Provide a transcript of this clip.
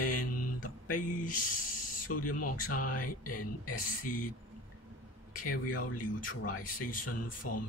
And the base sodium oxide and acid carry out neutralization form.